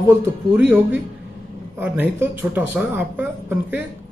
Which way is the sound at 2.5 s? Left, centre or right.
Centre.